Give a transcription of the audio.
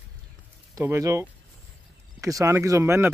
तो भाई जो किसान की जो मेहनत।